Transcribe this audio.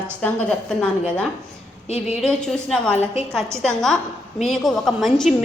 ఖచ్చితంగా చెప్తున్నాను కదా, ఈ వీడియో చూసిన వాళ్ళకి ఖచ్చితంగా మీకు ఒక మంచి.